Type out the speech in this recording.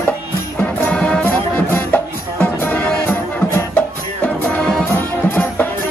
The Oilers. It'll be 1st and 10 at Riverbend territory at the